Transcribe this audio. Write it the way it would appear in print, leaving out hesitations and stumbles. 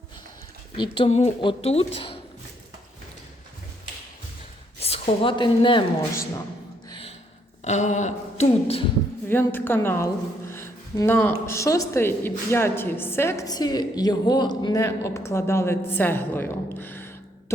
І тому отут сховати не можна. Тут вентканал на шостій і п'ятій секції його не обкладали цеглою.